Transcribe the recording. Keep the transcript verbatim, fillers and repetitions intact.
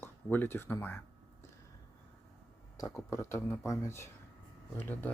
Вилітів немає. Так, оперативна пам'ять виглядає.